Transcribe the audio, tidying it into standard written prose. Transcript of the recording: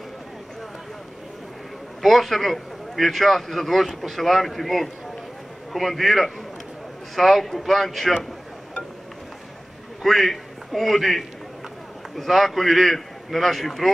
Posebno mi je čast i zadovoljstvo poselamiti mog komandira Salku Plančića, koji uvodi zakon i red na našim prostorima.